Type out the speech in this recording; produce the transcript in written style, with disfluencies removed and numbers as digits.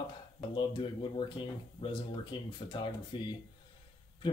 I love doing woodworking, resin working, photography, pretty